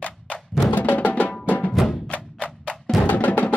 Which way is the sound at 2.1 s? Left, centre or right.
Left.